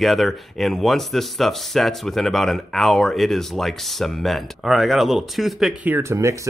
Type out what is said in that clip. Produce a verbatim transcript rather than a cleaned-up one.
Together, and once this stuff sets within about an hour, it is like cement. All right, I got a little toothpick here to mix